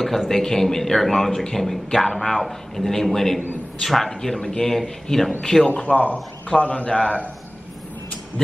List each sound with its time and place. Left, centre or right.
0.3 s a man's voice: centre
5.9 s speech: left
6.5 s a man's voice: left